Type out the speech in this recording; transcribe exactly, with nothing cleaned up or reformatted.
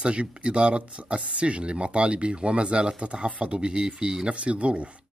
تستجب إدارة السجن لمطالبه وما زالت تتحفظ به في نفس الظروف.